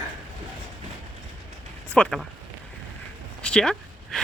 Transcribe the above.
Сфоткала. Ще?